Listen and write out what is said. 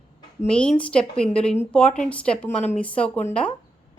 Main step ఇందులో important step మనం miss అవ్వకుండా.